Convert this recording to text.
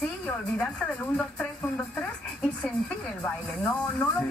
Y olvidarse del 1, 2, 3, 1, 2, 3 y sentir el baile. No, no lo